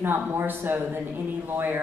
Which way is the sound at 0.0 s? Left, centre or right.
Right.